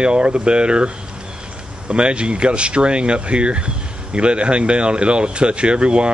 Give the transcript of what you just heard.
Are, the better. Imagine you got a string up here, you let it hang down, it ought to touch every wire.